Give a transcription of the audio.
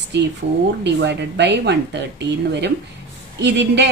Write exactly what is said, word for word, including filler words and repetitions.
Sixty four divided by one thirty എന്ന് വരും. ഇതിന്റെ.